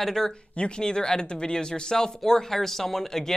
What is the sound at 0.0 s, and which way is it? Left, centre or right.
Speech, centre.